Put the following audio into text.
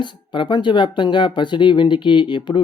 ప్రపంచవ్యాప్తంగా పసిడి వెండికి ఎప్పుడూ